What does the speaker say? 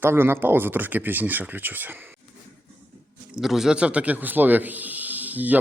Ставлю на паузу, трошки пізніше включуся. Друзі, оце в таких условиях я.